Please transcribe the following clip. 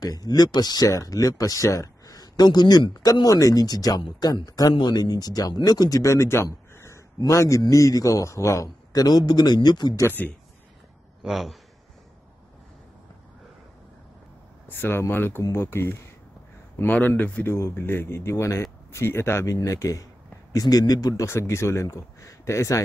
Lépp a cher, lépp a cher. Donc ñun, kan moo ne ñu ngi ci jàmm? Kan moo ne ñu ngi ci jàmm? Nekkuñ ci benn jàmm. Maa ngi nii di ko wax, waaw, te dama bëgg nag ñëpp jot si, waaw. Salaamaaleykum mbokk yi, maa doon def vidéo bi léegi di wane fii état bi ñu nekkee. Gis ngeen nit bu dox sax gisoo leen ko te instant.